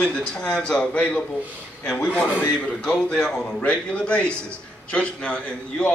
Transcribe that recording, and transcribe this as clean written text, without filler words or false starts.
When the times are available, and we want to be able to go there on a regular basis. Church now, and you all.